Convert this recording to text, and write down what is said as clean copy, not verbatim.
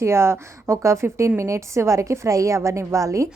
ఒక 15 మినిట్స్ వరకు ఫ్రై అవ్వనివ్వాలి.